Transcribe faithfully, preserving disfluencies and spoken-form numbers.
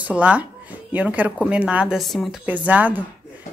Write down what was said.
Lá e eu não quero comer nada assim muito pesado.